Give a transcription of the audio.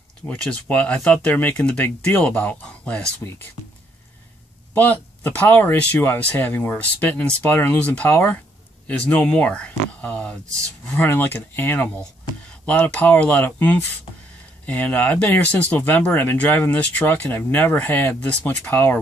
which is what I thought they were making the big deal about last week. But the power issue I was having, where it was spitting and sputtering and losing power, is no more. It's running like an animal. A lot of power, a lot of oomph. And I've been here since November, and I've been driving this truck, and I've never had this much power.